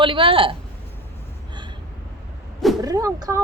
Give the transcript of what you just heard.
โอลิเวอร์ เริ่มเข้า